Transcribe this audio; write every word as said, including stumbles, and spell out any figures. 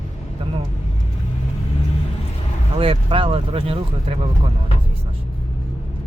Тому. Але правила дорожнього руху треба виконувати, звісно ж.